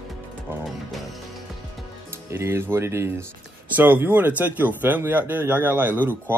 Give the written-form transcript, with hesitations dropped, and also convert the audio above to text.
But it is what it is. So if you want to take your family out there, y'all got like little quad.